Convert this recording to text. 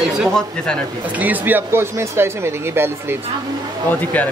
बहुत designer piece. Sleeves भी आपको इसमें इस टाइप से मिलेंगी, बेल स्लीव्स। बहुत ही प्यारे।